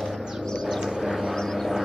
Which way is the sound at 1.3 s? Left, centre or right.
Centre.